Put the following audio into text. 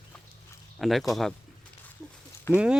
อันใดก่อนครับ มื